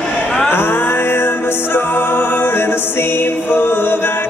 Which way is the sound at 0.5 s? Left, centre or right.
Left.